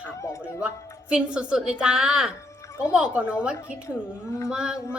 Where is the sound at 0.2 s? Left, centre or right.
Left.